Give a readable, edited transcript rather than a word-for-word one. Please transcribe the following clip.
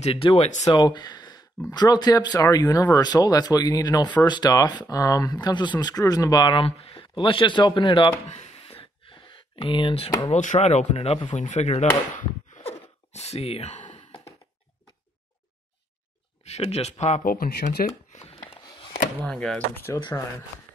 To do it. So drill tips are universal. That's what you need to know first off. It comes with some screws in the bottom, but let's just open it up, and or we'll try to open it up if we can figure it out. Let's see. Should just pop open, shouldn't it? Hold on, guys, I'm still trying.